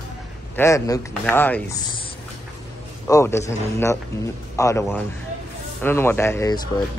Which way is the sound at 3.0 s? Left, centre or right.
Centre.